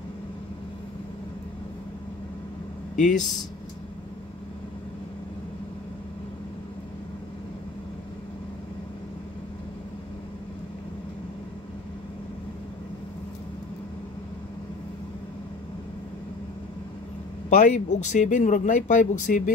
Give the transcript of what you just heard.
Is 5 ug 7, murag nay 5 ug 7.